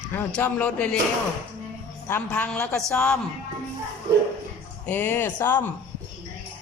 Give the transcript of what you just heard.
เอาซ่อมรถเร็วๆทำพังแล้วก็ซ่อม เออ ซ่อม